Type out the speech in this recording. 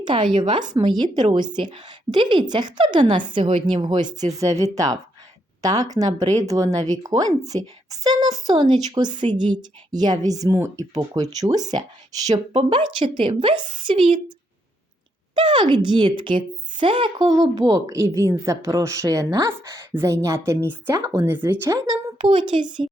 Вітаю вас, мої друзі! Дивіться, хто до нас сьогодні в гості завітав. Так набридло на віконці, все на сонечку сидіть. Я візьму і покочуся, щоб побачити весь світ. Так, дітки, це колобок, і він запрошує нас зайняти місця у незвичайному потязі.